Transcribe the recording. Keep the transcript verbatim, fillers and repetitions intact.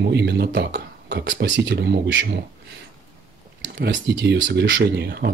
Именно так, как к Спасителю, могущему простить ее согрешение.